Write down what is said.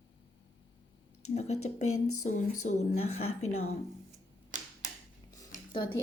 แล้วก็จะเป็น00นะคะพี่น้อง ตัวที่